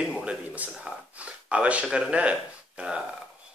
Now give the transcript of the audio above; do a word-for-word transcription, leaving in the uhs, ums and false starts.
මුහුණ දීම සඳහා අවශ්‍ය කරන.